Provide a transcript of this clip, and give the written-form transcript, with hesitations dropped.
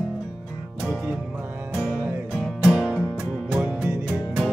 Look in my eyes for 1 minute.